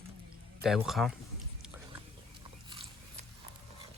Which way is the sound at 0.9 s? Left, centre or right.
Centre.